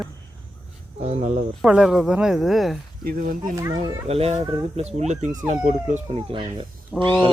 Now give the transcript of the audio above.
அது நல்லா வரும். வளர்றது தானே இது? இது வந்து என்னென்னா விளையாடுறது ப்ளஸ் உள்ள திங்ஸ்லாம் போட்டு க்ளோஸ் பண்ணிக்கலாம் அவங்க. ஓ.